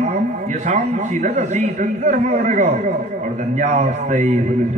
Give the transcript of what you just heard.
येषांसि न जसि तद्धर्मवर्ग अर्धन्यास्तै।